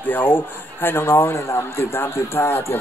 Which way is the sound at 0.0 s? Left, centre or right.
Left.